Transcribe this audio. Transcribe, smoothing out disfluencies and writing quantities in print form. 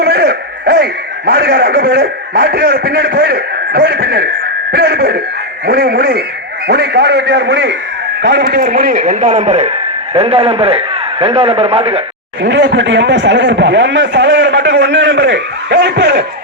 போயிடு. ஏய் மாட்டுக்கார அங்க போயிடு, மாட்டுக்கார பின்னாடி போயிடு, போயிடு பின்னாடி, பின்னாடி போயிடு. முனி முனி முனி காடு வெட்டியார் முனி, காடு வெட்டியார் முனி. ரெண்டாம் நம்பரு, ரெண்டாம் நம்பரு, ரெண்டாம் நம்பர் மாட்டுக்கார். இந்தியாப்பட்டி MS அழகர்ப்பா. MS Azhagar மாட்டுக்கு 1 நம்பரு. ஏய்.